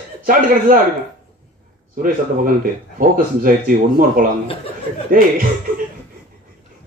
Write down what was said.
Short கிடச்சதா அப்படின்னு. சுரேஷ் அந்த பக்கம்ட்டு focus miss ஆயிடுச்சு, ஒன் மோர் போகலாம். டேய்.